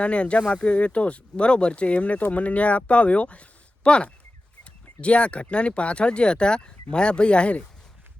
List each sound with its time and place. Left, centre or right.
0.0 s speech: left